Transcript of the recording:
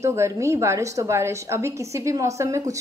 तो गर्मी, बारिश तो बारिश, अभी किसी भी मौसम में कुछ।